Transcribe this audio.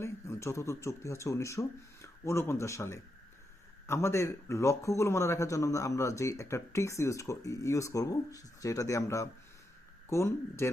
এবং চতুর্থ চুক্তি হচ্ছে 1949 সালে। আমাদের লক্ষ্যগুলো মনে রাখার জন্য আমরা যে একটা ট্রিক্স ইউজ করব, যেটা দিয়ে আমরা কোন।